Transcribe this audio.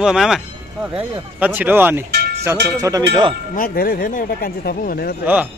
मामा कति छिटो हो अनि छोटो मिठो हो? माग धेरै थिएन, एउटा कान्छी थपौँ भनेर। हो।